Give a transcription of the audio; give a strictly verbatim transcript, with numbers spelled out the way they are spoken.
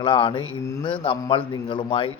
ാണ് ഇന്ന് നമ്മൾ നിങ്ങളുമായി.